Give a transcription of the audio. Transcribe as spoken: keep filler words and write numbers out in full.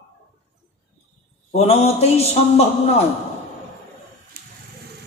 কোনো মতেই সম্ভব নয়।